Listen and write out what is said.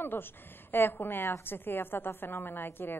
Όντως έχουν αυξηθεί αυτά τα φαινόμενα, κύριε